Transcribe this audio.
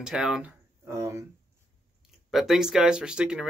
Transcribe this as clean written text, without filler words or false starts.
Town. But thanks guys for sticking around.